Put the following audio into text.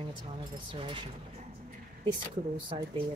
A time of restoration. This could also be a